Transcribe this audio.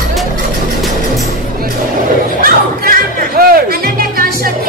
Oh, Ghana. Hey. Another gunshot.